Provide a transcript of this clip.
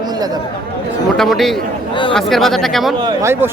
মোটামুটি আজকের বাজারটা কেমন? ভাই?